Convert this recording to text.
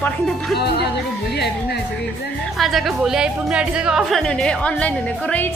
पर्खिँदा पर्खिँदा। आजको भोलि आइपुग्न आँटिसक्यो। आजको भोलि आइपुग्न आँटिसक्यो। अफलाइन हुने अनलाइन हुने कुरै।